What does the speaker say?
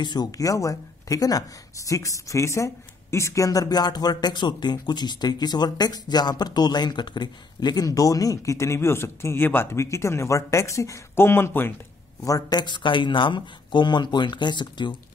Show किया हुआ है, ठीक है ना। 6 फेस है, इसके अंदर भी 8 वर्टेक्स होते हैं, कुछ इस तरीके से वर्टेक्स जहां पर 2 लाइन कट करे, लेकिन 2 नहीं कितनी भी हो सकती है। ये बात भी की थी हमने। Vertex common point, vertex का ही नाम कॉमन पॉइंट कह सकते हो।